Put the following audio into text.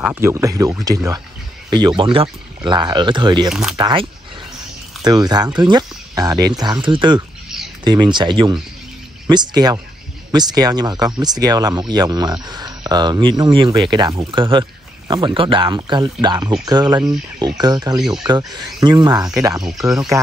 Áp dụng đầy đủ quy trình rồi. Ví dụ bón gốc là ở thời điểm mà trái từ tháng thứ nhất đến tháng thứ tư thì mình sẽ dùng Mixgel. Mixgel nhưng mà con Mixgel là một dòng nó nghiêng về cái đạm hữu cơ hơn. Nó vẫn có đạm hữu cơ lên hữu cơ, kali hữu cơ, nhưng mà cái đạm hữu cơ nó cao.